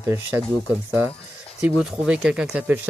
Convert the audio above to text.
Shadow comme ça. Si vous trouvez quelqu'un qui s'appelle